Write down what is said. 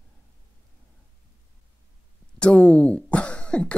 Do.